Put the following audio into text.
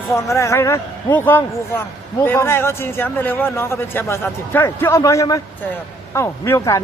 คองก็ได้ครับ ใครนะมูคอง วูคอง วูคอง เป็นไม่ได้เขาชิงแชมป์ไปเลยว่าน้องเขาเป็นแชมป์130 ใช่ที่อ้อมน้อยใช่ไหม ใช่ครับ เอ้ามีโอกาส